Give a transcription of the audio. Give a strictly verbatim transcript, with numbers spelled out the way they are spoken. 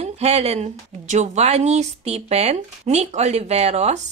Helen Giovanni Stephen, Nick Oliveros,